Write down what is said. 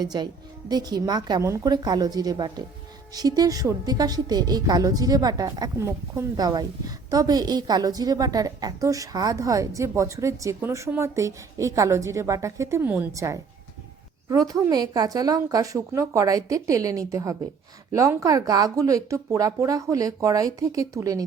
যাই, দেখি মা কেমন করে কালো জিরে বাটে। শীতের সর্দি কাশিতে এই কালো জিরে বাটা এক মোক্ষম দাওয়াই। তবে এই কালো জিরে বাটার এত স্বাদ হয় যে বছরের যে কোনো সময়তেই এই কালো জিরে বাটা খেতে মন চায়। প্রথমে কাঁচা লঙ্কা শুকনো কড়াইতে টেলে নিতে হবে। লঙ্কার গাগুলো একটু পোড়া পোড়া হলে কড়াই থেকে তুলে নিতে।